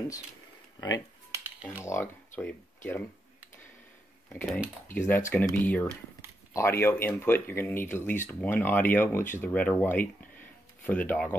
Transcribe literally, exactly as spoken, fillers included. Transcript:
Right? Analog, that's where you get them. Okay, because that's gonna be your audio input. You're gonna need at least one audio, which is the red or white, for the dongle.